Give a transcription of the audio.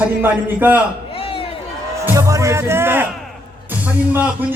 살인마 아닙니까? 죽여버려야 돼. 살인마.